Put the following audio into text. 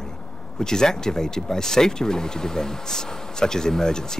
which is activated by safety-related events such as emergency